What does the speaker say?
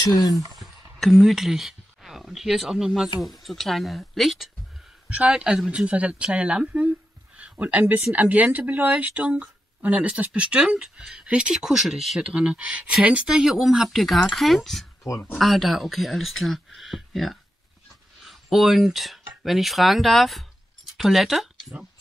Schön, gemütlich. Ja, und hier ist auch nochmal so kleine Lichtschalt, also beziehungsweise kleine Lampen und ein bisschen Ambientebeleuchtung. Und dann ist das bestimmt richtig kuschelig hier drin. Fenster hier oben habt ihr gar keins? Vorne. Ah, da, okay, alles klar. Ja. Und wenn ich fragen darf, Toilette? Ja.